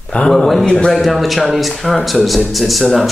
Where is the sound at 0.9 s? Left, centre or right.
Centre.